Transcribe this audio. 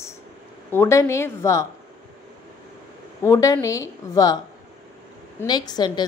உடனே வா. உடனே வா. Next sentence.